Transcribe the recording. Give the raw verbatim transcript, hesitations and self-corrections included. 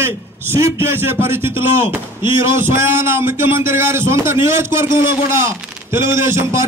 Sweep చేసే పరిస్థితిలో ఈ రోజు స్వయాన ముఖ్యమంత్రి గారి సొంత నియోజకవర్గంలో కూడా తెలుగుదేశం పార్టీ.